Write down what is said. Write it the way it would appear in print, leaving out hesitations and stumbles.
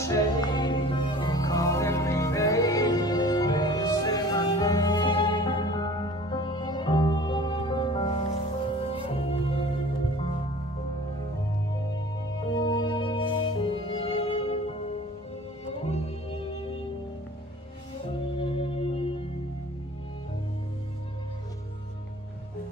Shady, ain't calling me baby, baby, say my name.